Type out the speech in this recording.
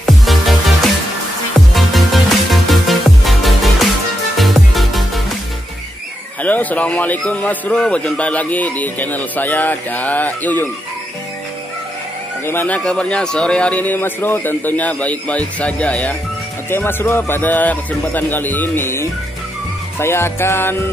Halo, assalamualaikum Mas Bro, berjumpa lagi di channel saya Cak Yuyung. Bagaimana kabarnya sore hari ini Mas Bro? Tentunya baik-baik saja ya. Oke Mas Bro, pada kesempatan kali ini saya akan